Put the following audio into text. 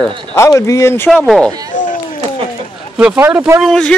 I would be in trouble. The fire department was here.